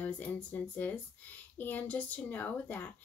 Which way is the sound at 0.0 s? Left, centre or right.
Left.